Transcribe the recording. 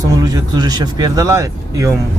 Są ludzie, którzy się wpierdalają.